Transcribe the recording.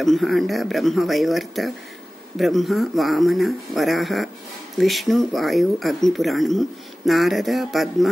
బ్రహ్మాండ, బ్రహ్మవైవర్త, బ్రహ్మ, వామన, వరాహ, విష్ణు, వాయు, అగ్ని పురాణము, నారద, పద్మ.